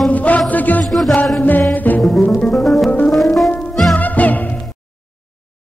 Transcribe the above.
Non posso più scordarmi te.